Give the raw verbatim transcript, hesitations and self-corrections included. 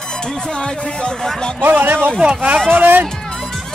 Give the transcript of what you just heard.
Team số hai chỉ còn một lần. Ôi bạn em bỏ cuộc hả? Cố lên.